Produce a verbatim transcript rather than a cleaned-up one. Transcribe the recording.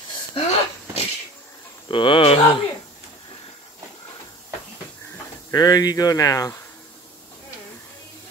Whoa. Where do you go now?